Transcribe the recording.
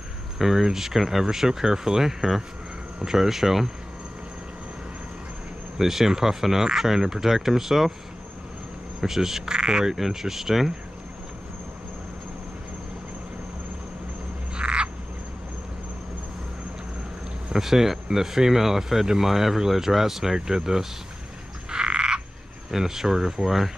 And we're just gonna ever so carefully, here, I'll try to show him. You see him puffing up, trying to protect himself, which is quite interesting. I've seen the female I fed to my Everglades ratsnake did this in a sort of way.